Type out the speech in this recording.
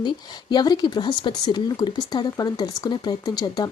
ఎవరికి బృహస్పతి సిరులను కురిపిస్తాడో మనం తెలుసుకునే ప్రయత్నం చేద్దాం.